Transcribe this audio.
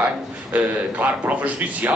Claro, prova judicial.